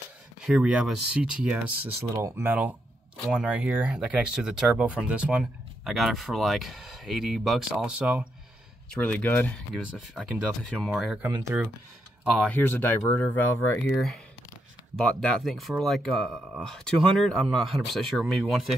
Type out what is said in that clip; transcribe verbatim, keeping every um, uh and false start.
Here we have a C T S, this little metal one right here that connects to the turbo from this one. I got it for like eighty bucks also. It's really good. It gives a, I can definitely feel more air coming through. Uh, here's a diverter valve right here. Bought that thing for like, uh, two hundred. I'm not a hundred percent sure, maybe one fifty.